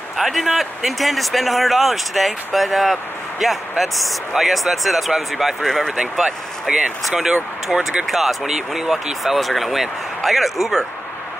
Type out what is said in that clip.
I did not intend to spend $100 today, but yeah, I guess that's it. That's what happens when you buy three of everything. But again, it's going towards a good cause. One of you lucky fellas are going to win. I got an Uber.